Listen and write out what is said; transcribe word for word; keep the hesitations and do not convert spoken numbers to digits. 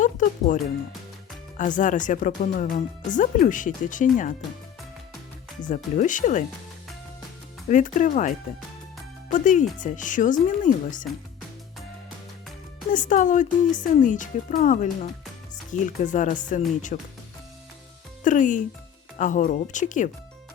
Тобто порівну. А зараз я пропоную вам заплющити оченята. Заплющили? Відкривайте. Подивіться, що змінилося. Не стало однієї синички, правильно. Скільки зараз синичок? Три. А горобчиків?